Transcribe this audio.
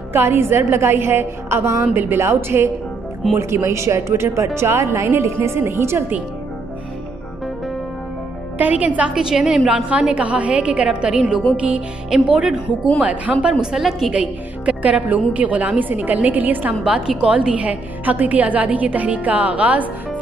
कारी ज़रब लगाई है। अवाम बिलबिला उठे। मुल्क की मईशत ट्विटर पर 4 लाइनें लिखने से नहीं चलती। तहरीक इंसाफ के चेयरमैन इमरान खान ने कहा है कि करप्ट तरीन लोगों की इम्पोर्टेड हुकूमत हम पर मुसल्लत की गई। करप्ट लोगों की गुलामी से निकलने के लिए इस्लामाबाद की कॉल दी है। हकीकी आज़ादी की तहरीक का आगाज़।